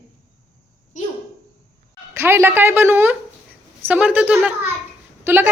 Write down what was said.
खायला काय बनवू समर्थ तुला? तुला काय?